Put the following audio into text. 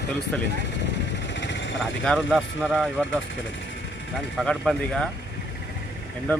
తెలుస్తలేదు. మరి అధికారులు దాస్తున్నారా, ఎవరు దాస్తలేదు. దాన్ని పకడ్బందీగా.